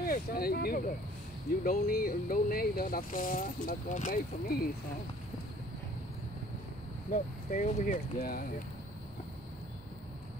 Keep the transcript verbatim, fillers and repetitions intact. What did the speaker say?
Hey, you, you donate, donate that uh, that uh, bait for me. So. No, stay over here. Yeah. Yeah.